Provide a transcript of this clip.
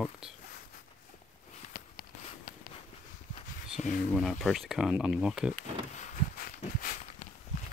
Locked. So when I approach the car and unlock it,